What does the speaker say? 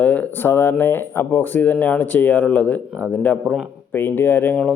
സാധാരണ അപ്പോക്സി തന്നെയാണ് ചെയ്യാറുള്ളത്. അതിന്റെ അപ്പുറം പെയിൻറ്റ് കാര്യങ്ങളൊന്നും.